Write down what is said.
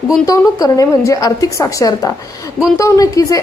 गुंतवणूक करणे म्हणजे आर्थिक साक्षरता. गुंतवणुकीचे.